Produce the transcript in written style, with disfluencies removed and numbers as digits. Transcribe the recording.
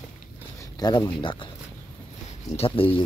Cái đó mình đặt, mình xách đi.